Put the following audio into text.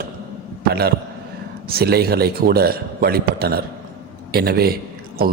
பலர் சிலைகளை கூட வழிபட்டனர். எனவே.